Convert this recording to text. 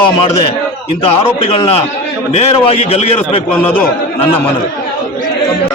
ಮಾಡದೆ ಇಂಥ ಆರೋಪಿಗಳನ್ನ ನೇರವಾಗಿ ಗಲ್ಲಿಗೇರಿಸಬೇಕು ಅನ್ನೋದು ನನ್ನ ಮನವಿ.